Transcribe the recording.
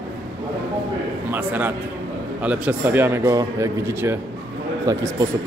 Maserati. Ale przestawiamy go, jak widzicie, w taki sposób.